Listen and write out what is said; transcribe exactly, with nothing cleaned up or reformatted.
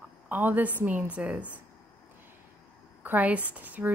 All this means is Christ, through